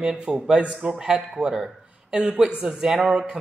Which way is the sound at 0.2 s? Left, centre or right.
Centre.